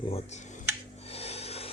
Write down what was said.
От.